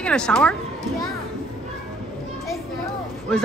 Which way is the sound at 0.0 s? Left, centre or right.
Centre.